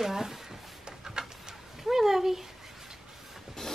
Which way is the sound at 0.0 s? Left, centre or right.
Centre.